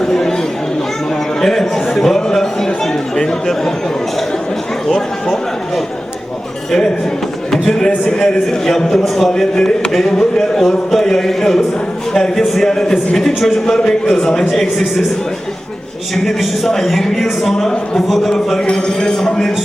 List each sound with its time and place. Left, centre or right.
0.0 s chatter: centre
1.4 s a man's voice: centre
4.9 s a man's voice: centre
7.5 s a man's voice: centre
9.4 s a man's voice: centre
16.4 s a man's voice: centre